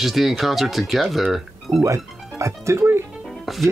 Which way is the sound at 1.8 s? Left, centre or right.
Right.